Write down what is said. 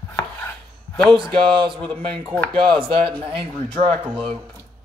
Those guys were the main core guys, that and Angry Dracalope.